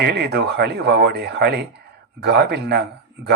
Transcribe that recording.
ತಿಳಿದು ಹಳಿವ ಒಡೆ ಹಳಿ ಗಾವಿಲ್ನ.